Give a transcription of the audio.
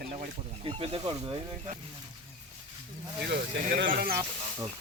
ఇది పెద్ద కొడుకు. ఇగో శంకరన్న.